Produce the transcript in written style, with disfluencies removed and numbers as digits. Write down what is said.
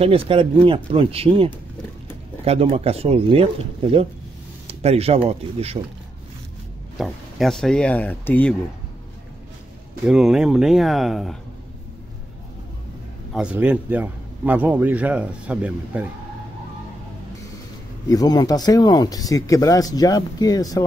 Minhas carabininhas prontinha. Cada uma com a sua letra, entendeu? Peraí, já volto aí, deixa eu... Então, essa aí é a Trigo. Eu não lembro nem as lentes dela. Mas vamos abrir, já sabemos, peraí. E vou montar sem mount. Se quebrar esse diabo, que sei lá.